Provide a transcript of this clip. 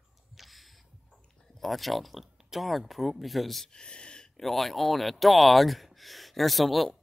Watch out for dog poop because, you know, I own a dog. There's some little